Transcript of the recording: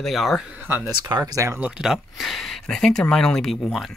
They are on this car because I haven't looked it up. And I think there might only be one.